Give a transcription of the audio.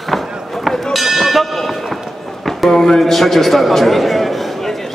Trzecie starcie.